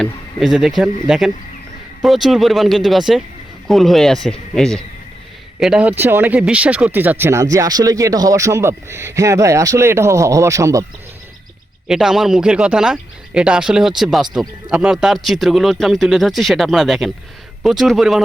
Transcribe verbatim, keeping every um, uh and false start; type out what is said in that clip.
এই যে দেখেন দেখেন প্রচুর পরিমাণ কিন্তু গাছে কুল হয়ে আছে। এই যে এটা হচ্ছে অনেকে বিশ্বাস করতে চাচ্ছে না যে আসলে কি এটা হওয়া সম্ভব। হ্যাঁ ভাই, আসলে এটা হওয়া সম্ভব। এটা আমার মুখের কথা না, এটা আসলে হচ্ছে বাস্তব। আপনার তার চিত্রগুলো আমি তুলে ধরছি, সেটা আপনারা দেখেন। প্রচুর পরিমাণ।